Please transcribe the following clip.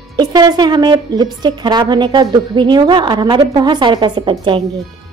इस तरह से हमें लिपस्टिक खराब होने का दुख भी नहीं होगा और हमारे बहुत सारे पैसे बच जाएंगे।